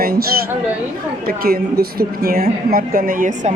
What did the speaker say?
Менш такі доступні. Марка не є сама.